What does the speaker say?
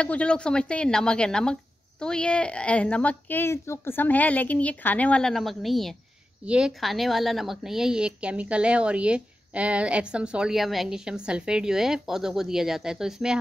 कुछ लोग समझते हैं ये नमक है, नमक तो ये नमक के तो किस्म है, लेकिन ये खाने वाला नमक नहीं है, ये खाने वाला नमक नहीं है, ये एक केमिकल है और ये एप्सम सॉल्ट या मैग्नीशियम सल्फेट जो है पौधों को दिया जाता है। तो इसमें।